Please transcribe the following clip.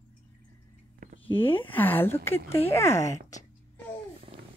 Yeah, look at that.